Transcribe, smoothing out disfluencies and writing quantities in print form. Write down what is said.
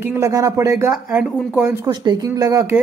लगाना पड़ेगा एंड उन कॉइन्स को स्टेकिंग लगा के।